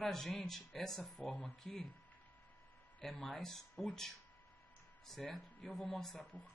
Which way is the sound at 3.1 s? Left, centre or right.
Centre.